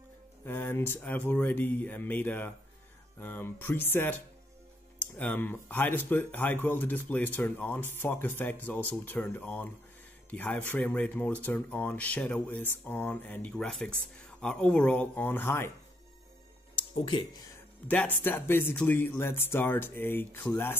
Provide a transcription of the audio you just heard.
And I've already made a preset. High quality display is turned on, fog effect is also turned on, the high frame rate mode is turned on, shadow is on, and the graphics are overall on high. Okay, that's that basically. Let's start a classic.